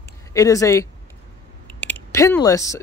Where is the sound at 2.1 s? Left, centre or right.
Centre.